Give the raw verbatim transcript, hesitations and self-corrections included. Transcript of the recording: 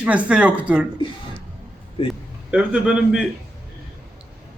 İçmesi de yoktur. Evde benim bir.